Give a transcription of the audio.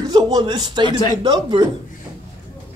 The one that stated the number.